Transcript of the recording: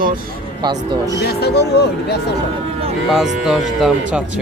5-10। 5-10 দাম চাচ্ছে।